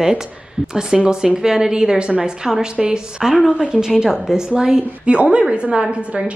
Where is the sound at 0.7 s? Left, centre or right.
Centre.